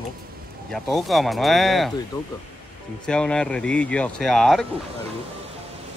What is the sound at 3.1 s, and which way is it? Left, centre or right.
Speech, centre.